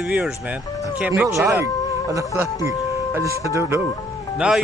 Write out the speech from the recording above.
Viewers, man. You can't make shit up. I'm not lying. I just don't know. No,